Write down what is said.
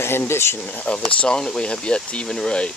Rendition of a song that we have yet to even write.